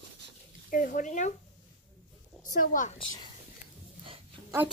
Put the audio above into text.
Are you hold it now? So watch.